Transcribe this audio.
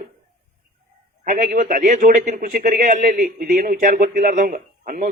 ಹಾಗಾಗಿ ಇವತ್ತು ಅದೇ ಜೋಡೆತ್ತಿನ ಕೃಷಿಕರಿಗೆ ಅಲ್ಲಿ ಇದೇನು ವಿಚಾರ ಗೊತ್ತಿಲ್ಲಾರ್ದಂಗ 11.